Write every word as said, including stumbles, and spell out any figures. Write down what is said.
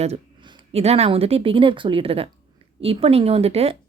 இதெல்லாம் நான் வந்துட்டு பிகினருக்கு சொல்லிகிட்டு இருக்கேன். இப்போ நீங்கள் வந்துட்டு.